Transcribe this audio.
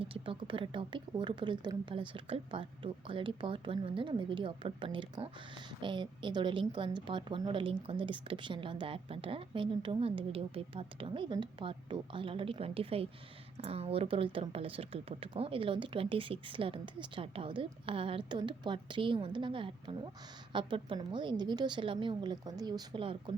இன்றைக்கி பார்க்க போகிற டாபிக் ஒரு பொருள் தரும் பல சொற்கள் part 2. Already part 1 வந்து நம்ம வீடியோ அப்லோட் பண்ணியிருக்கோம். இதோட லிங்க் வந்து பார்ட் 1ஓட லிங்க் வந்து டிஸ்கிரிப்ஷனில் வந்து ஆட் பண்ணுறேன். வேணுன்றவங்க அந்த வீடியோ போய் பார்த்துட்டு வாங்க. இது வந்து பார்ட் 2. அதில் ஆல்ரெடி 25 ஒரு பொருள் தரும் பல சொற்கள் போட்டிருக்கோம். இதில் வந்து 26லேருந்து ஸ்டார்ட் ஆகுது. அடுத்து வந்து பார்ட் 3யும் வந்து நாங்கள் ஆட் பண்ணுவோம். அப்லோட் பண்ணும்போது இந்த வீடியோஸ் எல்லாமே உங்களுக்கு வந்து யூஸ்ஃபுல்லாக இருக்கும்னு.